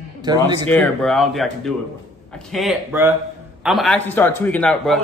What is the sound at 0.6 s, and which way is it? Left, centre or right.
A man's voice, centre.